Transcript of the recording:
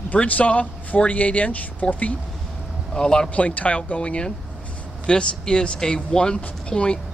Bridge saw, 48 inch, 4 feet. A lot of plank tile going in. This is a 1.